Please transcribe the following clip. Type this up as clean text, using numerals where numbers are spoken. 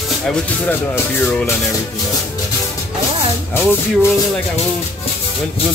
I wish you could have done a B-roll and everything. I was. I will be rolling like I will when.